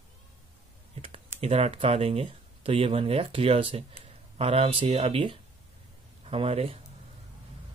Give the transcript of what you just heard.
इधर अटका देंगे तो ये बन गया क्लियर से आराम से। अब ये हमारे।